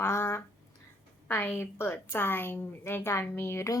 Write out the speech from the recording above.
ว่า ไปเปิดใจในการมีเรื่อง